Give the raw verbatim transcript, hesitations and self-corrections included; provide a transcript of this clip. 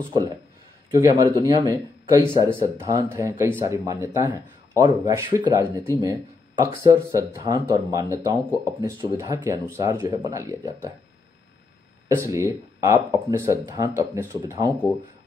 मुश्किल है, क्योंकि हमारी दुनिया में कई सारे सिद्धांत हैं, कई सारी मान्यताएं हैं और वैश्विक राजनीति में अक्सर सिद्धांत और मान्यताओं को अपनी सुविधा के अनुसार जो है बना लिया जाता है। इसलिए आप अपने सिद्धांत, अपनी सुविधाओं को।